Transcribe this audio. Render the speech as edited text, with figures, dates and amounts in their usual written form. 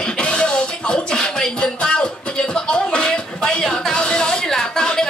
Đang đeo một cái khẩu trang, mày nhìn tao, mày nhìn tao ố men. Bây giờ tao sẽ nói như là tao đang.